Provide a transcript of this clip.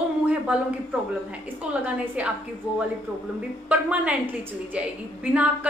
मुंह बालों की प्रॉब्लम है, इसको लगाने से आपकी वो वाली प्रॉब्लम भी परमानेंटली चली जाएगी, बिना।